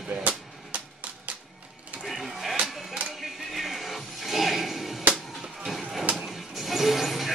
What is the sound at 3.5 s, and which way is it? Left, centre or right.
Music, centre.